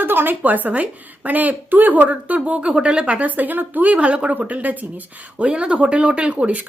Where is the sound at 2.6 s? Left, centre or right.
Right.